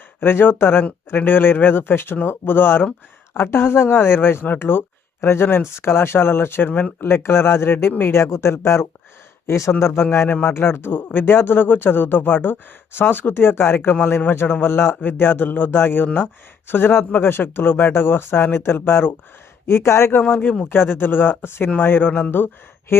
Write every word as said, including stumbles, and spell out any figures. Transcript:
రెజో తరంగ్ రెండు వేల ఇరవై ఐదు ఫెస్ట్ను బుధవారం అట్టహాసంగా నిర్వహించినట్లు రెజొనెన్స్ కళాశాలల చైర్మన్ లెక్కల రాజిరెడ్డి మీడియాకు తెలిపారు. ఈ సందర్భంగా ఆయన మాట్లాడుతూ, విద్యార్థులకు చదువుతో పాటు సాంస్కృతిక కార్యక్రమాలు నిర్వహించడం వల్ల విద్యార్థుల్లో దాగి ఉన్న సృజనాత్మక శక్తులు బయటకు వస్తాయని తెలిపారు. ఈ కార్యక్రమానికి ముఖ్య అతిథులుగా సినిమా హీరో నందు.